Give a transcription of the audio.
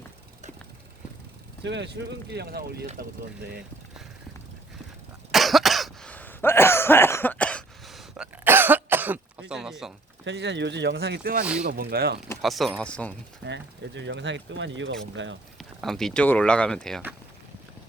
최근에 출근길 영상 올리셨다고 들었는데. 헛성 헛성. 편집자님 요즘 영상이 뜸한 이유가 뭔가요? 헛성 헛성. 네? 요즘 영상이 뜸한 이유가 뭔가요? 아무튼 이쪽으로 올라가면 돼요.